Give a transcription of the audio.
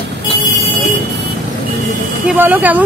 কি বলো, কেমন?